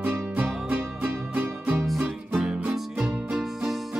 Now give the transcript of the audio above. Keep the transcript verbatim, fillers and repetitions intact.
Hacen que me sientes.